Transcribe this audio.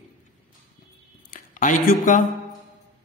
आई cube का।